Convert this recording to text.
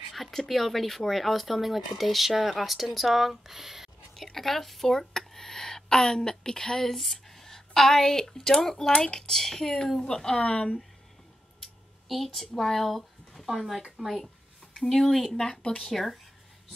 Had to be all ready for it. I was filming like the Daisha Austin song. Okay, I got a fork because I don't like to eat while on like my newly MacBook here.